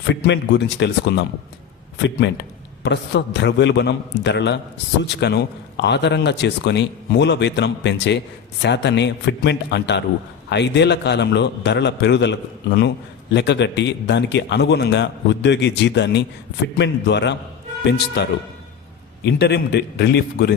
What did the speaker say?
Fitment గురించి తెలుసుకుందాం. Fitment ప్రస్తుత ద్రవ్యోల్బణం ధరల సూచికను ఆధారంగా చేసుకొని మూల వేతనం పెంచే శాతాన్ని ఫిట్మెంట్ అంటారు. 5 ఏళ్ల కాలంలో ధరల పెరుగుదలను లెక్కగట్టి దానికి అనుగుణంగా ఉద్యోగి జీతాన్ని ఫిట్మెంట్ ద్వారా పెంచుతారు. ఇంటరిమ్ రిలీఫ్ గురించి.